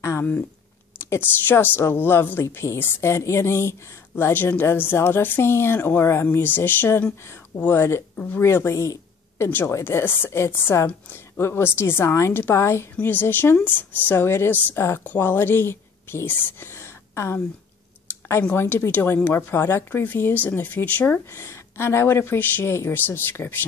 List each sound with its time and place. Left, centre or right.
1.1 s speech: left
2.4 s a woman's voice: left
9.5 s a woman's voice: left
18.5 s speech: left